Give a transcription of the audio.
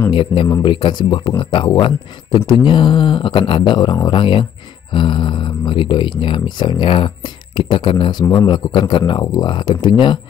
Niatnya memberikan sebuah pengetahuan, tentunya akan ada orang-orang yang meridhoinya. Misalnya kita karena semua melakukan karena Allah, tentunya.